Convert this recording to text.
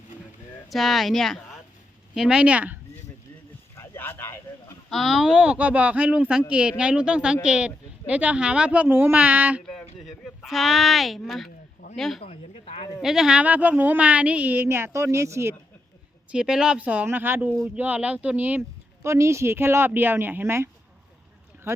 ใช่เนี่ย เห็นไหมเนี่ย ดีไม่ดีขายยาได้เลยเหรอ เอาก็บอกให้ลุงสังเกตไงลุงต้องสังเกต เดี๋ยวจะหาว่าพวกหนูมา ใช่มา เดี๋ยว ต้องเห็นก็ตา เดี๋ยวจะหาว่าพวกหนูมานี่อีกเนี่ย ต้นนี้ฉีดไปรอบสองนะคะ ดูยอดแล้วต้นนี้ฉีดแค่รอบเดียวเนี่ยเห็นไหมเขา